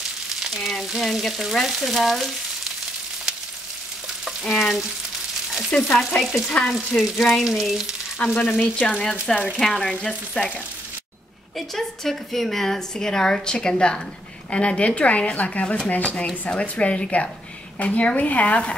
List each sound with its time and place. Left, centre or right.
0.6 s frying: centre
4.5 s frying: centre
5.9 s frying: centre
7.4 s frying: centre
8.2 s a woman's voice: left; by 10.5 s centre
11.5 s a woman's voice: centre; by 18.8 s left